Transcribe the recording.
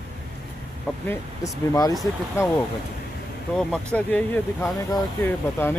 अपनी इस बीमारी से कितना वो होगा। तो मकसद यही है दिखाने का कि बताने।